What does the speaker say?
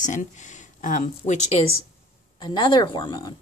Which is another hormone.